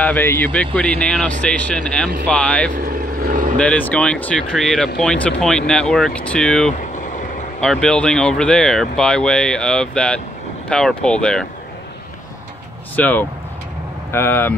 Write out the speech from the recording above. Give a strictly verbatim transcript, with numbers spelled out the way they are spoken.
Have a Ubiquiti NanoStation M five that is going to create a point-to-point network to our building over there by way of that power pole there. So, um,